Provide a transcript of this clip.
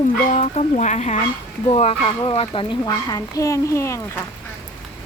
บ่กับหัวอาหารบ่ค่ะ เพราะว่าตอนนี้หัวอาหารแพงแรงค่ะ